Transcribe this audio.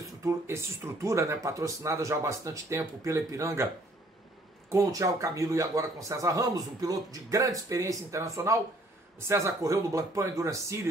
Essa estrutura, né, patrocinada já há bastante tempo pela Ipiranga, com o Thiago Camilo e agora com o César Ramos, um piloto de grande experiência internacional. O César correu no Blancpain Endurance Series